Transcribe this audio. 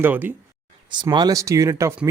ఎనిమిదవది, smallest unit of.